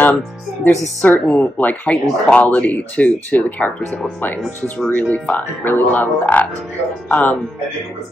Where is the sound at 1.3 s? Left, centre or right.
Left.